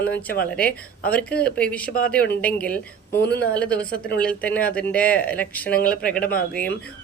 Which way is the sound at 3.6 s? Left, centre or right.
Centre.